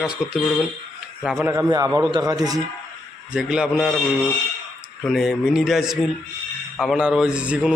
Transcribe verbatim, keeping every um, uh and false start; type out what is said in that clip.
কাজ করতে পারবেন। আর আপনাকে আমি আবারও দেখাতেছি যেগুলো আপনার মানে mini rice mill, আপনার ওই যে কোনো।